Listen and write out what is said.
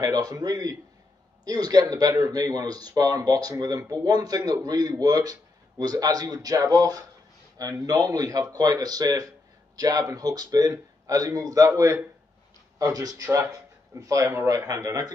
Head off, and really, he was getting the better of me when I was sparring boxing with him. But one thing that really worked was as he would jab off, and normally have quite a safe jab and hook spin, as he moved that way, I would just track and fire my right hand, and I could